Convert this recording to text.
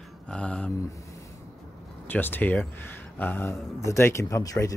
Just here. The Daikin pump's rated